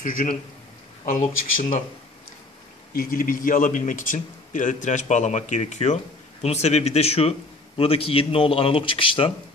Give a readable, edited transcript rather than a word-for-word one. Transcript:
Sürücünün analog çıkışından ilgili bilgiyi alabilmek için bir adet direnç bağlamak gerekiyor. Bunun sebebi de şu. Buradaki 7 nolu analog çıkıştan.